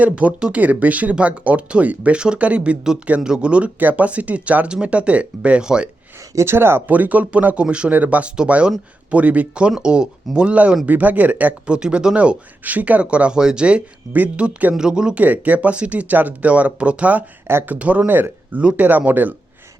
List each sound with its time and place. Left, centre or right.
0.0 s speech: right
3.8 s speech: right
6.3 s speech: right
6.8 s speech: right
15.2 s speech: right
17.5 s speech: right
17.7 s speech: right